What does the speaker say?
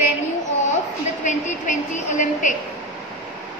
Venue of the 2020 Olympic.